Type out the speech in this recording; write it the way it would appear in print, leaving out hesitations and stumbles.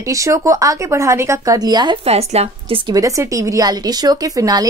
Show को आगे बढ़ाने का कर लिया है फैसला, जिसकी वजह से TV reality show के फिनाले।